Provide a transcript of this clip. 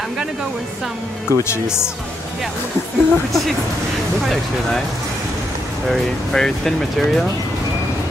I'm gonna go with some Gucci's. Yeah, with some Gucci's. This is actually nice. Very, very thin material.